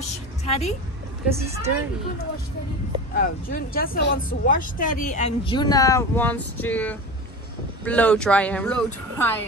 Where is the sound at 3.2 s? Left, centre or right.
Left.